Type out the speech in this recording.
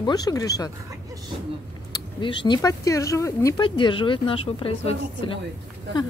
Больше грешат? Конечно. Видишь, не поддерживает нашего производителя.